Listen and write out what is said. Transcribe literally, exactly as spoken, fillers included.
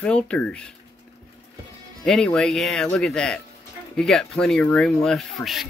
Filters. Anyway, yeah, look at that. You got plenty of room left for